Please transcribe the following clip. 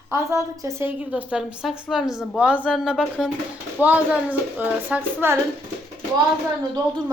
Azaldıkça sevgili dostlarım, saksılarınızın boğazlarına bakın. Boğazlarınızı, saksıların boğazlarını doldurma.